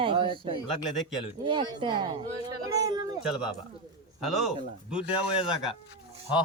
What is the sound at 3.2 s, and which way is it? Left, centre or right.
Speech, centre.